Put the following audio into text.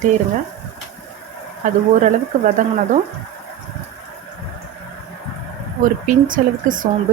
இருங்க. அது ஓரளவுக்கு வதங்கினதும் ஒரு பிஞ்ச் அளவுக்கு சோம்பு.